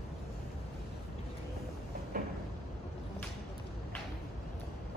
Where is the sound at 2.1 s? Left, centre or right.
Right.